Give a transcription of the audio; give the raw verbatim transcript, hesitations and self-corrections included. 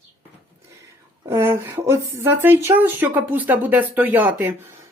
Е, От за цей час, що капуста буде стояти,